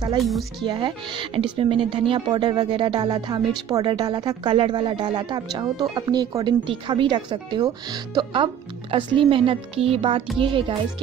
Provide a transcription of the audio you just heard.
Use किया है। And इसमें मैंने धनिया पाउडर वगैरह डाला था, मिर्च पाउडर डाला था, कलर वाला डाला था। आप चाहो तो अपने अकॉर्डिंग तीखा भी रख सकते हो। तो अब असली मेहनत की बात ये है गाइस कि।